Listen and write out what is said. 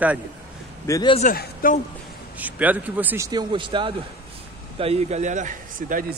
Catarina. Beleza? Então, espero que vocês tenham gostado. Tá aí, galera, cidade.